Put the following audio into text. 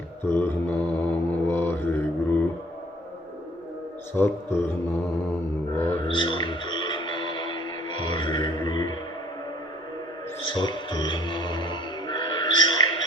Satnam Waheguru, Satnam Waheguru, Waheguru, Satnam.